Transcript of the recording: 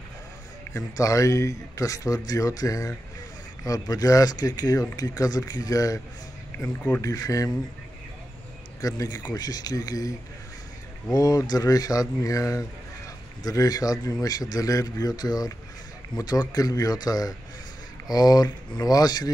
इंतहाई ट्रस्टवर्दी होते हैं और बजाय इसके कि उनकी कदर की जाए, उनको डिफेम करने की कोशिश की गई। वो दरवेश आदमी हैं, दरवेश आदमी हमेशा दलेर भी होते हैं और मुतवक्किल भी होता है। और नवाज़ शरीफ।